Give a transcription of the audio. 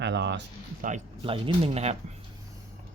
รออีกนิดนึงนะครับ